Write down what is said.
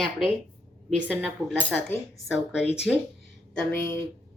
આપણે બેસનના પુડલા સાથે સર્વ કરી છે. તમે.